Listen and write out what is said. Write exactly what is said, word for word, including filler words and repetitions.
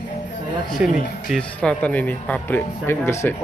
Saya di sini, di selatan ini pabrik Gresik.